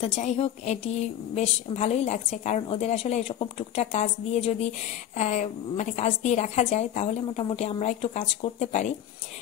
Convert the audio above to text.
তো যাই হোক, এটি বেশ ভালোই লাগছে, কারণ ওদের আসলে এরকম টুকটাক কাজ দিয়ে যদি মানে কাজ দিয়ে রাখা যায় তাহলে মোটামুটি আমরা একটু কাজ করতে পারি।